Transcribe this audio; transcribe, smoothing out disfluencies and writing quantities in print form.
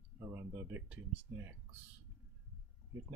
around their victims' necks. It